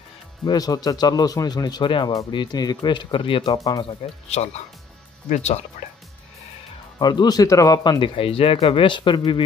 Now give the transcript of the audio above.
मैं सोचा चलो सुनी सुनी छोरियां बापड़ी इतनी रिक्वेस्ट कर रही है तो आपा में सके चला, वे चाल पड़े। और दूसरी तरफ अपन दिखाई जाए कि वेस्पर भी।